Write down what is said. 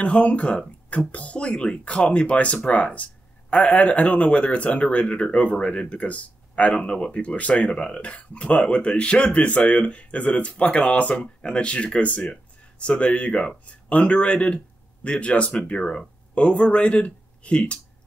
Homecoming completely caught me by surprise. I don't know whether it's underrated or overrated because I don't know what people are saying about it. But what they should be saying is that it's fucking awesome and that you should go see it. So there you go. Underrated, The Adjustment Bureau. Overrated, Heat.